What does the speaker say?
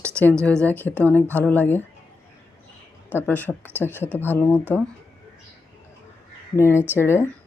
Change হয়ে যায়, খেতে অনেক ভালো লাগে। তারপরে সব কিছু একসাথে ভালো মতো নেড়ে চেড়ে।